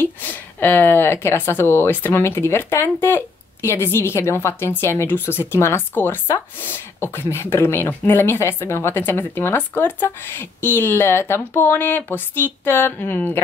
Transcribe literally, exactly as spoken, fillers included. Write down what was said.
Eh, che era stato estremamente divertente, gli adesivi che abbiamo fatto insieme giusto settimana scorsa, o che perlomeno nella mia testa abbiamo fatto insieme settimana scorsa, il tampone, post-it, mm,